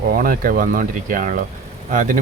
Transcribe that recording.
ഓണമൊക്കെ വന്നുകൊണ്ടിരിക്കുകയാണല്ലോ. അതിന്.